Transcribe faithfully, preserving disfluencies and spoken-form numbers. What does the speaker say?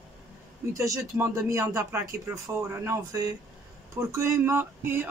Muita gente manda-me andar para aqui para fora, não vê? Porque eu,